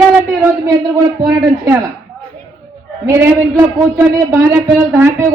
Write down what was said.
చేయాలంటే ఈ రోజు మీ అందరూ కూడా పోరాటం చేయాలా. మీరేమి ఇంట్లో కూర్చొని భార్య పిల్లలతో హ్యాపీగా.